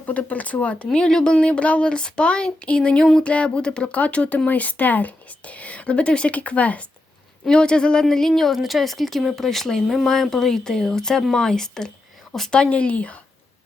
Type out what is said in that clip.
Буде працювати. Мій улюблений бравлер Спайк, і на ньому треба буде прокачувати майстерність, робити всякі квести. І оця зелена лінія означає, скільки ми пройшли. Ми маємо пройти. Оце майстер. Остання ліга.